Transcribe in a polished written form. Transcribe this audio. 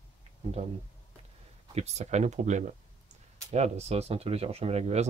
Und dann gibt es da keine Probleme. Ja, das soll es natürlich auch schon wieder gewesen.